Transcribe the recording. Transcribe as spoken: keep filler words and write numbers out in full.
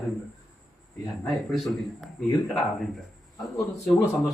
அப்படின்ற. ஐயா என்ன எப்படி சொல்றீங்க, நீ இருக்கடா அப்படின்ற. அது ஒரு எவ்வளோ சந்தோஷம்.